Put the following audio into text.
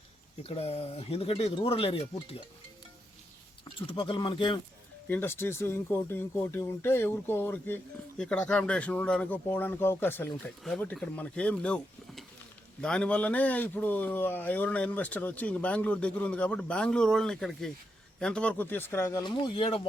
ఇక్కడ ఎందుకంటే ఇది రూరల్ ఏరియా పూర్తిగా. చుట్టుపక్కల మనకేం ఇండస్ట్రీస్ ఇంకోటి ఇంకోటి ఉంటే ఎవరికో ఒకరికి ఇక్కడ అకామిడేషన్ ఉండడానికి పోవడానికి అవకాశాలు ఉంటాయి. కాబట్టి ఇక్కడ మనకేం లేవు. దానివల్లనే ఇప్పుడు ఎవరైనా ఇన్వెస్టర్ వచ్చి ఇంక బెంగళూరు దగ్గర ఉంది కాబట్టి బెంగళూరు వాళ్ళని ఇక్కడికి ఎంతవరకు తీసుకురాగలము, ఏడ.